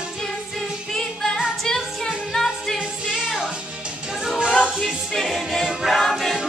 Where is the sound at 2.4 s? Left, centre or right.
Centre.